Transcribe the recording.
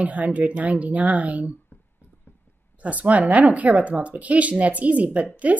999 plus 1. And I don't care about the multiplication, that's easy, but this